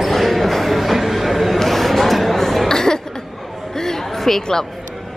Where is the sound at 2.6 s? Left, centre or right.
Left.